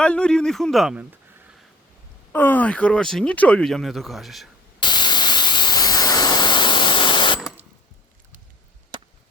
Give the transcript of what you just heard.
Рівний фундамент. Ой, коротше, нічого людям не докажеш.